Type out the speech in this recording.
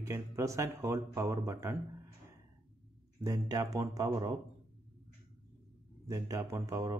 You can press and hold power button, then tap on power off, then tap on power off.